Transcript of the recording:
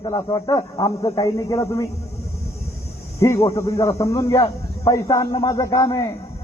त्याला असं वाटतं आमचं काही नाही केलं तुम्ही. ही गोष्ट तुम्ही जरा समजून घ्या. पैसा आणणं माझं काम आहे.